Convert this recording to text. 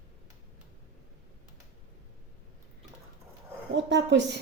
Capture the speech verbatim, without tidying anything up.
Отак ось.